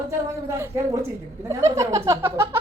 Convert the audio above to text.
കുറച്ചേരം നോക്കിയപ്പോ ഇതാ കയറി ഒളിച്ചിരിക്കുന്നു. പിന്നെ ഞാൻ കുറച്ചേരം ഒളിച്ചിരിക്കുന്നു.